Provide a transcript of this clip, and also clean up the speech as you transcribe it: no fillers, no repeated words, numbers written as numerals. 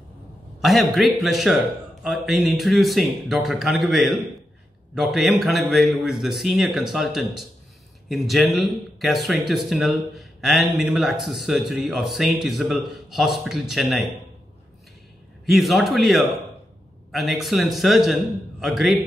I have great pleasure in introducing Dr. Kanagavel, Dr. M. Kanagavel, who is the senior consultant in general, gastrointestinal and minimal access surgery of St. Isabel Hospital, Chennai. He is not only an excellent surgeon, a great